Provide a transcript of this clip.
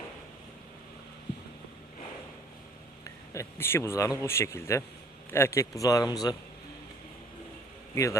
Evet, dişi buzağımız bu şekilde. Erkek buzağlarımızı bir